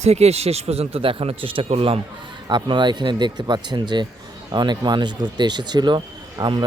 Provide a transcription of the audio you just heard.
থেকে শেষ পর্যন্ত দেখানোর চেষ্টা করলাম। আপনারা এখানে দেখতে পাচ্ছেন যে অনেক মানুষ ঘুরতে এসেছিল। আমরা।